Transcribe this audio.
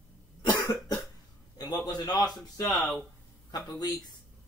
And what was an awesome show a couple of weeks.